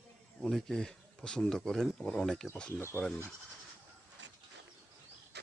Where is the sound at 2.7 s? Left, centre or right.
Left.